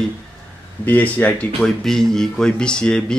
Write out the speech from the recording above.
BSc IT, कोई BE, कोई BCA,